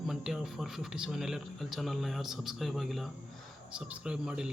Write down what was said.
ಮಂಟ್ಯ 457 electrical ಚಾನಲ್ನ ಯಾರು subscribe ಆಗಿಲ್ಲ, ಸಬ್ಸ್ಕ್ರೈಬ್ ಮಾಡಿ.